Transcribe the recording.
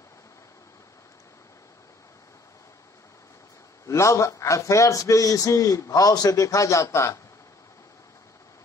Love affairs भी इसी भाव से देखा जाता है।